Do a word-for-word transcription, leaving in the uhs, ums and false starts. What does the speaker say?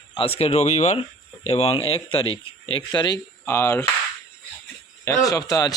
আজকের রবিবার এবং এক তারিখ, এক তারিখ আর এক সপ্তাহ আছে।